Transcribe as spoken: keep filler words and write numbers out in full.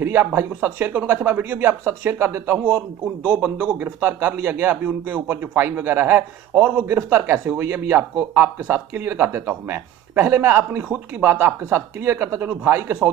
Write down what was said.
फिर आप भाई के साथ शेयर करूंगा। अच्छा, मैं वीडियो भी आपके साथ शेयर कर देता हूं। और उन दो बंदों को गिरफ्तार कर लिया गया, अभी उनके ऊपर जो फाइन वगैरह है और वो गिरफ्तार कैसे हुए ये भी आपको आपके साथ क्लियर कर देता हूं। मैं पहले मैं अपनी खुद की बात आपके साथ क्लियर करता चलूं। भाई के।